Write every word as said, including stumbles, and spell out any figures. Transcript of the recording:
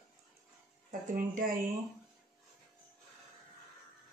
പത്ത് മിനിറ്റായി.